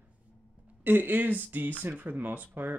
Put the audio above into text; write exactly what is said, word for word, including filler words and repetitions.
It is decent for the most part.